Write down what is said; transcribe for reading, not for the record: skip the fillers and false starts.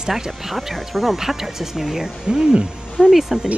Stocked up Pop-Tarts. We're going Pop-Tarts this new year. That'd be something.